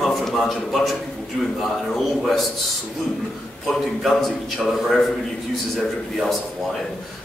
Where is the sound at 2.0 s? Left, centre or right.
Centre.